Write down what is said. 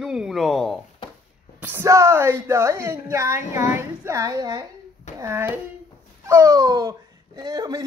Uno. Psaida! Oh, non mi